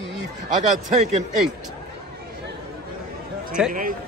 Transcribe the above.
I got Tank in 8. Tank in 8?